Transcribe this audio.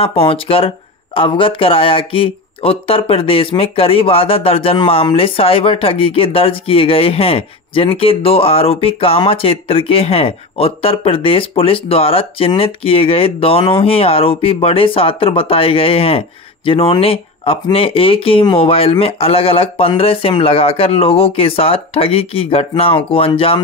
पहुंचकर अवगत कराया कि उत्तर प्रदेश में करीब आधा दर्जन मामले साइबर ठगी के दर्ज किए गए हैं, जिनके दो आरोपी कामां क्षेत्र के हैं। उत्तर प्रदेश पुलिस द्वारा चिन्हित किए गए दोनों ही आरोपी बड़े शातिर बताए गए हैं, जिन्होंने अपने एक ही मोबाइल में अलग अलग 15 सिम लगाकर लोगों के साथ ठगी की घटनाओं को अंजाम।